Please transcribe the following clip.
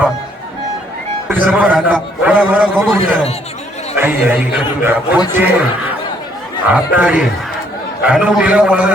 சிறப்பான அண்டா. ஒரு ஆள், ஒரு ஆள் கொம்பு பிடிக்காத. ஐயா, ஐயா, போச்சு. ஆத்தாடி, கண்ணு குட்டியெல்லாம் கொண்டு.